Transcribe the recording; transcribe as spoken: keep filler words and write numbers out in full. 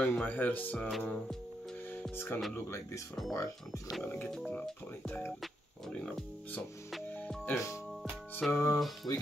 My hair, so it's gonna look like this for a while until I'm gonna get it in a ponytail or in a something. Anyway, so we